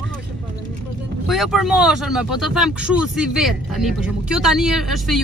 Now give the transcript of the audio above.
Po jo për moshën, më, po të them kështu si vet tani për shembull. Kjo tani është feju.